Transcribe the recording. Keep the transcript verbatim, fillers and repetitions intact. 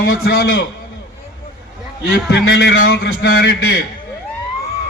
సంవత్సరాలు ఈ పిన్నెల్లి రామకృష్ణారెడ్డి.